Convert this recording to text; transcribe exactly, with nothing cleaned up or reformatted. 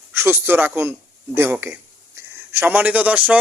সুস্থ রাখুন দেহকে। সম্মানিত দর্শক।